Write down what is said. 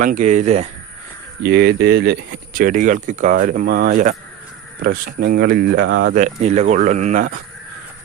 കയറിയ ഏരിയയിൽ ചെടികൾക്ക് കാര്യമായ പ്രശ്നങ്ങളില്ലാതെ നിലകൊള്ളുന്ന.